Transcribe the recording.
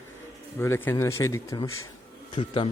Böyle kendine şey diktirmiş. Türk'ten.